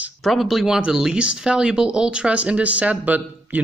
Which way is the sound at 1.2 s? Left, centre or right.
Right.